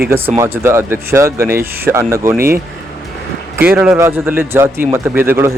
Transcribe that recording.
ಸಮಾಜದ ಅಧ್ಯಕ್ಷ ಗಣೇಶ್ ಅನ್ನಗೋಣಿ, ಕೇರಳ ರಾಜ್ಯದಲ್ಲಿ ಜಾತಿ ಮತಭೇದಗಳು.